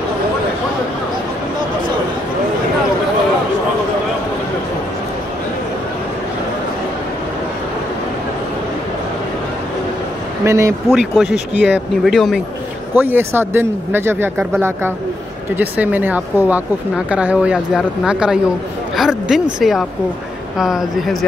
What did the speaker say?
मैंने पूरी कोशिश की है अपनी वीडियो में कोई ऐसा दिन नजफ़ या करबला का कि जिससे मैंने आपको वाकिफ़ ना कराया हो या ज़ियारत ना कराई हो। हर दिन से आपको।